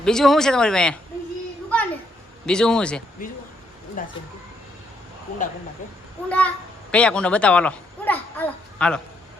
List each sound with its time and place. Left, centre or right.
0.0 s speech: centre
2.5 s speech: centre
3.2 s speech: left
6.2 s a child's voice: centre